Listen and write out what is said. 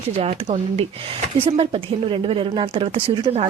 జాగ్రత్తగా ఉండండి. డిసెంబర్ 15, 2024 తర్వాత సూర్యుడు